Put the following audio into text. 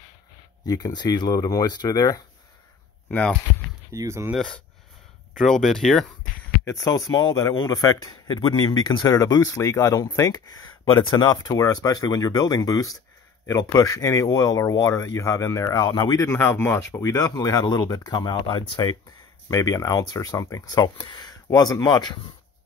You can see a little bit of moisture there. Now, using this drill bit here, it's so small that it won't affect, it wouldn't even be considered a boost leak, I don't think, but it's enough to where, especially when you're building boost, it'll push any oil or water that you have in there out. Now, we didn't have much, but we definitely had a little bit come out. I'd say maybe an ounce or something. So, wasn't much.